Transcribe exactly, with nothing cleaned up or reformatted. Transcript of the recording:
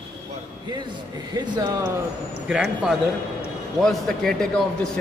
His, his uh, grandfather was the caretaker of this.